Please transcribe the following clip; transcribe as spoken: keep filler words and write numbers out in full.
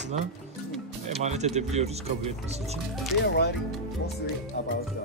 Emanet edebiliyoruz kabul etmesi için. They are writing mostly about the